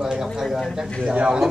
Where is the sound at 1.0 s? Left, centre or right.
Right.